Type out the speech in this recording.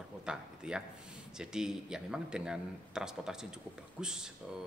Kota gitu ya. Jadi ya memang dengan transportasi yang cukup bagus,